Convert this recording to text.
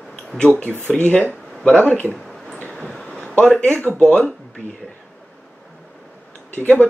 जो कि फ्री है, बराबर कि नहीं, और एक बॉल बी है, ठीक है।